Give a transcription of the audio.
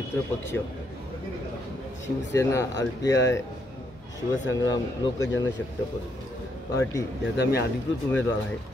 मित्रपक्ष Shiv Sena, RPI, Shivsangram, Lok Janshakti party याचा मी अधिकृत उमेदवार आहे.